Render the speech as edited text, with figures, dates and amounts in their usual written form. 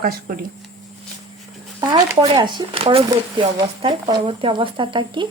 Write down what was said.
প্রকাশ করি। তারপরে আসি পরবর্তী অবস্থায়। পরবর্তী অবস্থাটা কি?